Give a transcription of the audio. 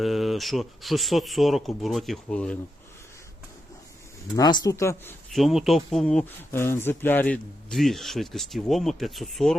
Що 640 оборотів в хвилину. У нас тут в цьому топовому екземплярі дві швидкості ВОМа 540.